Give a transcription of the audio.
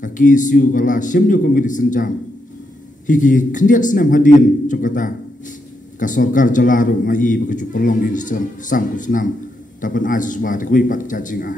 Ka KSU ka la shim ïa kum kine ki sienjam. Hi ki khyndiat snem hadien jong kata, ka sorkar jylla ruh nga i ba ka ju pynlong ïa ki sam kum snam da ban ai shuwa da kawei pat ka jait jingai.